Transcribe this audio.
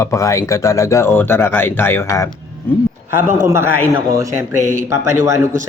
Papakain ka talaga o tara kain tayo ha. Habang kumakain ako, syempre ipapaliwanag ko sa